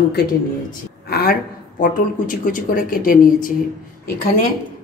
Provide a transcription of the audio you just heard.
কেটে নিয়েছি, আর পটল কুচি কুচি করে কেটে নিয়েছি। এখানে।